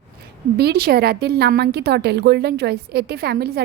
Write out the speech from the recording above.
बीड शहरातील नामांकित hotel golden choice येथे फॅमिलीसाठी.